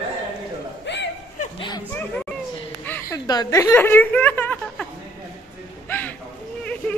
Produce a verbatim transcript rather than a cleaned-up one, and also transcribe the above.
धर्दै।